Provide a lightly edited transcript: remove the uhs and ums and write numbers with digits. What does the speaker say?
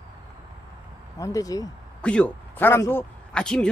안 되지. 그죠? 사람도 아침.